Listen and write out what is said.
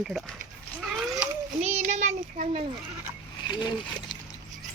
అంటాడు.